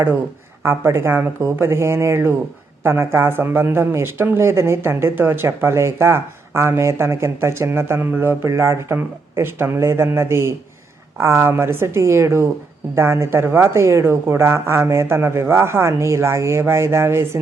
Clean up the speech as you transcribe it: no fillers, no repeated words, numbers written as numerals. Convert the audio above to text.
అప్పటికి ఆమెకు 15 ఏళ్ళు. తనకా సంబంధం ఇష్టం లేదని తండ్రితో చెప్పలేక ఆమె తనకింత చిన్నతనంలో పెళ్ళాడటం ఇష్టం లేదన్నది. ఆ మరుసటి ఏడు, దాని తర్వాత ఏడు కూడా ఆమె తన వివాహాన్ని ఇలాగే వాయిదా వేసింది.